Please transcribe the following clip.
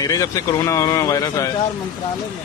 जब से corona virus आया। मंत्रालय।